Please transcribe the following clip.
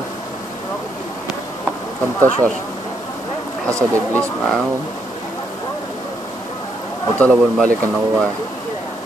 فانتشر حسد إبليس معاهم، وطلبوا الملك إن هو.